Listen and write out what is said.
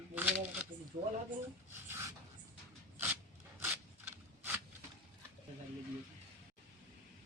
জল হবে না। লাগিয়ে দিয়েছি।